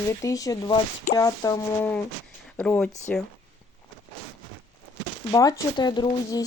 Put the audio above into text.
2025 році. Бачите, друзі,